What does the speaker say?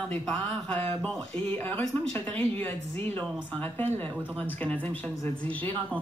Départ. Bon, et heureusement, Michel Therrien lui a dit, là, on s'en rappelle, au tournoi du Canadien, Michel nous a dit, j'ai rencontré